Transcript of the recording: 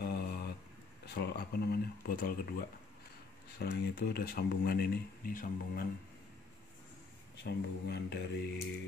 apa namanya, botol kedua. Selain itu ada sambungan ini sambungan dari.